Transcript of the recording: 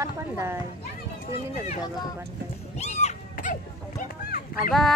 Pandai. Sini ndak bisa aku pandai. Abah.